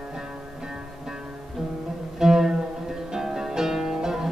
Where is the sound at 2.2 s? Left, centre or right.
Centre.